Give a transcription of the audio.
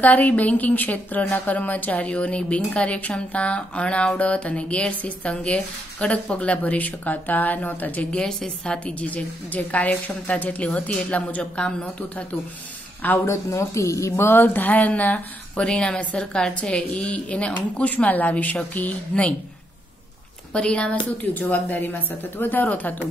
સરકારી બેન્કિંગ ક્ષેત્રના કર્મચારીઓની બિનકાર્યક્ષમતા, અણાવડત અને ગેરશિસ્ત અંગે કડક પગલાં ભરી શકાતા નહોતા. જે ગેરશિસ્ત થતી, જે કાર્યક્ષમતા જેટલી હતી એટલા મુજબ કામ નહોતું થતું, આવડત નહોતી, એ બધાના પરિણામે સરકાર છે એ એને અંકુશમાં લાવી શકી નહીં. પરિણામે શું થયું? જવાબદારીમાં સતત વધારો થતો.